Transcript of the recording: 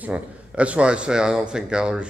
That's why I say I don't think galleries.